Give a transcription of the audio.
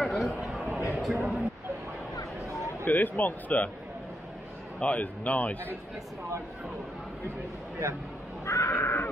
Look at this monster. That is nice. Yeah.